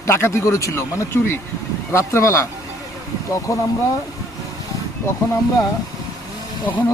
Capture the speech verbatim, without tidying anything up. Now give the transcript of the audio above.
ডাকাতি করেছিল, মানে চুরি রাত্রেবেলা। তখন আমরা তখন আমরা তখন।